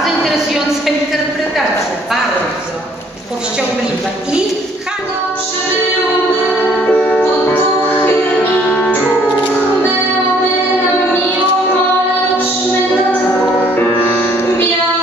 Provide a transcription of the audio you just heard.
Interesująca interpretacja, bardzo powściągliwa. I Przybyłoby potuchy i puch, byłoby nam miło, policzmy do dwóch.